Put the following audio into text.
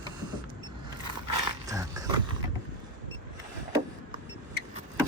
Так.